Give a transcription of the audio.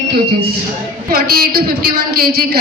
Kgs. 48 to 51 kg.